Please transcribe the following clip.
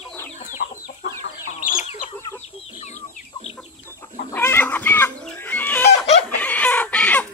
(no speech)